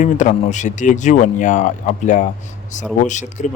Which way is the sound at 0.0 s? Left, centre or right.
Left.